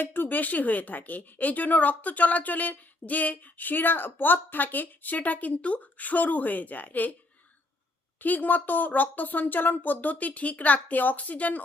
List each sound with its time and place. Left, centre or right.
0.0 s speech: left
8.2 s speech: left